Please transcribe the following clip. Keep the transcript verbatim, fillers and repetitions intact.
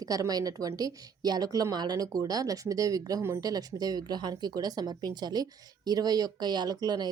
కరమైనటువంటి యాలకుల మాలను కూడా లక్ష్మీదేవి విగ్రహం ఉంటే లక్ష్మీదేవి విగ్రహానికి కూడా సమర్పించాలి. ఇరవై ఒక్క యాలకులను.